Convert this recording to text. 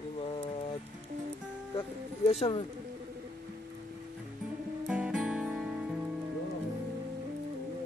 יש שם.